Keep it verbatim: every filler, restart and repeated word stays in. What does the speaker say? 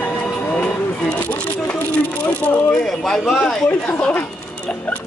Bye bye. Bye bye.